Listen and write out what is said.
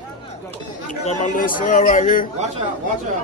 Got my little son right here. Watch out, watch out.